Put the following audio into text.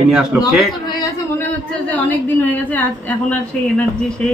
নিয়ে আসলো কেক। হয়ে গেছে, মনে হচ্ছে যে অনেক দিন হয়ে গেছে, এখন আর সেই এনার্জি সেই।